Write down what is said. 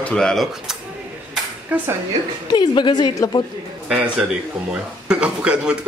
Gratulálok. Köszönjük. Nézd meg az étlapot. Ez elég komoly. Apukád volt.